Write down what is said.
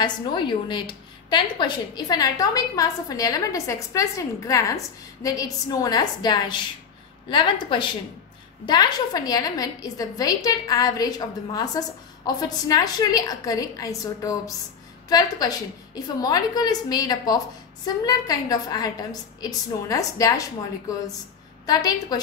Has no unit. 10th question. If an atomic mass of an element is expressed in grams, then it's known as dash. 11th question. Dash of an element is the weighted average of the masses of its naturally occurring isotopes. 12th question. If a molecule is made up of similar kind of atoms, it's known as dash molecules. 13th question.